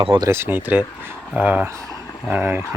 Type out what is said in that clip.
ಹೋದರೆ ಸ್ನೇಹಿತರೆ.